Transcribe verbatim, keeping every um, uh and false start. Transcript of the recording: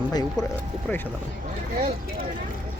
ভাই, উপরে উপরে এসে দাঁড়ান।